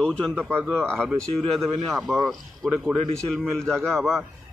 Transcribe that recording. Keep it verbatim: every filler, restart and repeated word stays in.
ଦେଉଛନ୍ତି ତ ବେଶୀ ୟୁରିଆ ଦେବେନି। ଗୋଟେ କୋଡ଼ିଏ ଡିସିମିଲ୍ ଜାଗା ବା।